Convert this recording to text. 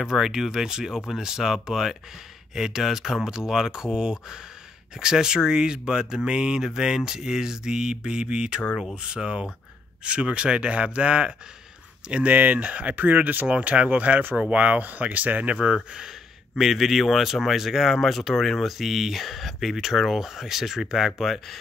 Whenever I do eventually open this up, but it does come with a lot of cool accessories, but the main event is the baby turtles. So super excited to have that. And then I pre-ordered this a long time ago. I've had it for a while. Like I said, I never made a video on it, so I was like, I might as well throw it in with the baby turtle accessory pack. But